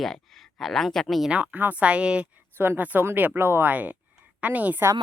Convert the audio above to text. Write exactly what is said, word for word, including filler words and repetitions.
อยๆค่ะหลังจากนี้เนาะเฮาใส่ส่วนผสมเรียบร้อย อันนี้สาม